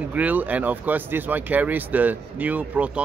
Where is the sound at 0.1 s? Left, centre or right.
Centre.